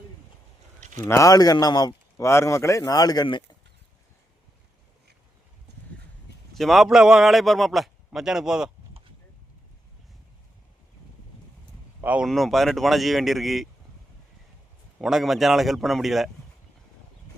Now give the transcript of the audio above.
4 கண்ணா பாருங்க மக்களே, 4 கண்ணு. சரி மாப்பிள்ள, உன் வேலையை பாரு மாப்பிள்ள, மச்சானுக்கு போதும். வா, இன்னும் 18 பணம் செய்ய வேண்டியிருக்கு. உனக்கு மச்சானால் ஹெல்ப் பண்ண முடியல.